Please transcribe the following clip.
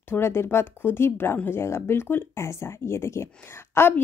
थोड़ा देर बाद खुद ही ब्राउन हो जाएगा, बिल्कुल ऐसा। ये देखिए, अब।